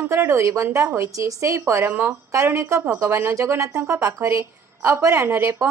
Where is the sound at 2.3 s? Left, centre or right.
Right.